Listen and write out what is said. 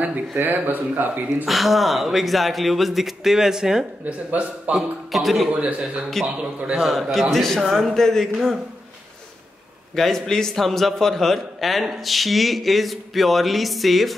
दिखते हैं बस उनका अपीयरेंस। हाँ एग्जैक्टली, वो बस दिखते वैसे हैं जैसे बस पंक कितनी लोगों जैसे, ऐसे पंक लोग थोड़े हाँ, कितनी शांत है देखना। Guys, please thumbs up for her and she is purely safe.